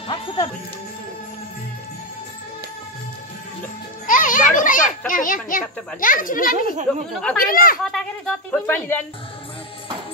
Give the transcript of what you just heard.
ए।